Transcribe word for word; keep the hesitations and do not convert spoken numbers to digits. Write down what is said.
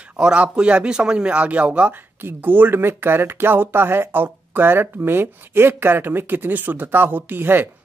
और आपको यह भी समझ में आ गया होगा कि गोल्ड में कैरेट क्या होता है और कैरेट में एक कैरेट में कितनी शुद्धता होती है।